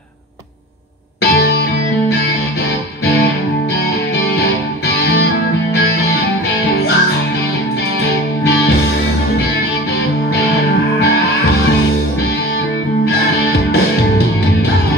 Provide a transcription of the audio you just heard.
(no speech)